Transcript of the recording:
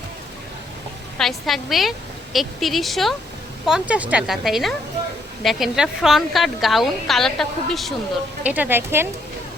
Price থাকবে 3150 টাকা, তাই না? দেখেন, এটা ফ্রন্ট কাট গাউন, কালারটা খুবই সুন্দর। এটা দেখেন।